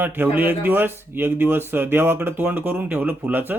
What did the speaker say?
ठेवली एक दिवस, एक दिवस देवाकडे तोंड करून ठेवलं फुलाचं.